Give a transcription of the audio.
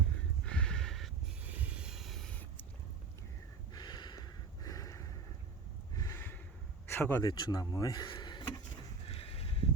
사과대추나무.